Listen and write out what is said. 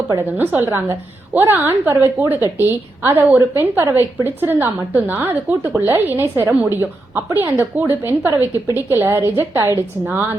படுதுன்னு சொல்றாங்க. ஒரு ஆண் பறவை கூடு கட்டி அதை ஒரு பெண் பறவை பிடிச்சிருந்தா மட்டும்தான் அது கூட்டுக்குள்ள இணை சேர முடியும். அப்படி அந்த கூடு பெண் பறவைக்கு பிடிக்கல, ரிஜெக்ட் ஆயிடுச்சுன்னா.